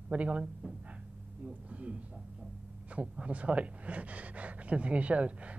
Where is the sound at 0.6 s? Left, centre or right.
Right.